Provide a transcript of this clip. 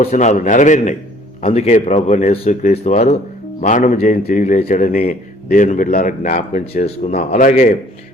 ప్రవచనాలు నెరవేరినాయి. అందుకే ప్రభు యేసుక్రీస్తు వారు మరణం జయించి తిరిగి లేచాడని దేవుని బిడ్డలారా జ్ఞాపకం చేసుకుందాం. అలాగే